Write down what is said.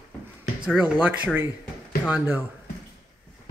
It's a real luxury condo.